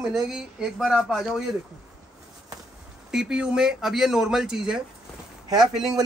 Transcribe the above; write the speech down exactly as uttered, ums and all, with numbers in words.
मिलेगी, एक बार आप आ जाओ। ये देखो T P U में, अब ये नॉर्मल चीज़ है, है फिलिंग।